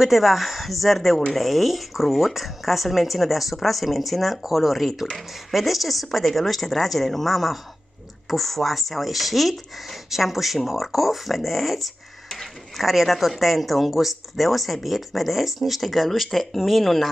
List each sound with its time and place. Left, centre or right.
0.0 s speech: centre